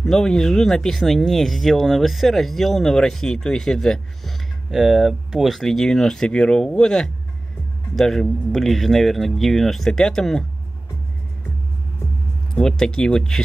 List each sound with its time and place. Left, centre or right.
0.0 s speech: centre
5.5 s speech: centre
12.5 s speech: centre